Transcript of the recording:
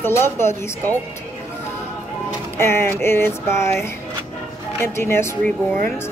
The Love Buggy sculpt, and it is by Empty Nest Reborns.